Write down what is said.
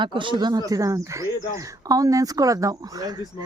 4 ವರ್ಷದವನು ಹತ್ತಿದಾನಂತೆ. ಅವ್ನು ನೆನ್ಸ್ಕೊಳ್ಳೋದು ನಾವು.